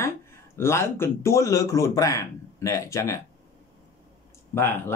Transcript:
ឡើងកន្ទួលលើខ្លួនប្រាណណែអញ្ចឹងបាទ។